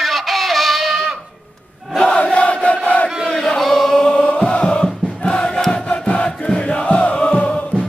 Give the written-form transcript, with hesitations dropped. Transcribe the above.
長田拓也。